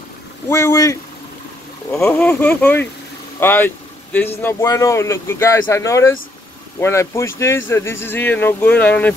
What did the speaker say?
Wee wee. All right, this is not bueno. Look, guys, I noticed when I push this, this is here, no good. I don't know if